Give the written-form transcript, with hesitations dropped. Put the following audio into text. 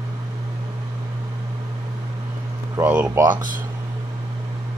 Draw a little box.